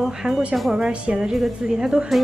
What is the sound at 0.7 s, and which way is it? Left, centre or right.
Speech, centre.